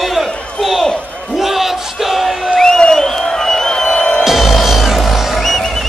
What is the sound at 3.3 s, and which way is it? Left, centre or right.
Music, centre.